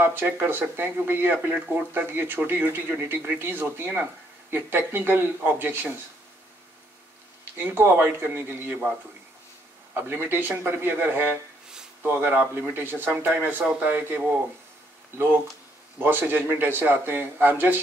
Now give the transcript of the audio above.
आप चेक कर सकते हैं, क्योंकि ये अपीलेट कोर्ट तक ये छोटी छोटी जो निटी-ग्रिटीज होती हैं ना, ये टेक्निकल ऑब्जेक्शंस, इनको अवॉइड करने के लिए बात हो रही। अब लिमिटेशन पर भी अगर है तो अगर आप limitation, some time ऐसा होता है कि वो लोग बहुत से जजमेंट ऐसे आते हैं, I am just.